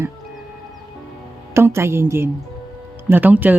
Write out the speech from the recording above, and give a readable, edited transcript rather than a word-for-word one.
ต้องใจเย็นๆ เราต้องเจอ